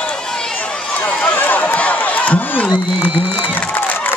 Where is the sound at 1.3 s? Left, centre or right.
Left.